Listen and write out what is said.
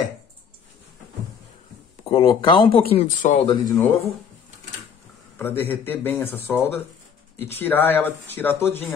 Colocar um pouquinho de solda ali de novo, para derreter bem essa solda e tirar ela, tirar todinha.